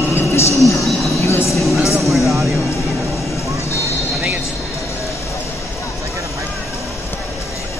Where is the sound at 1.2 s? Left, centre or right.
Left.